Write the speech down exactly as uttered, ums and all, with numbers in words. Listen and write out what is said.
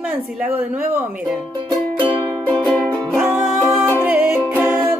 Si la hago de nuevo, miren. Madre.